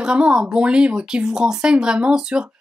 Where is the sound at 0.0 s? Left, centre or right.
Centre.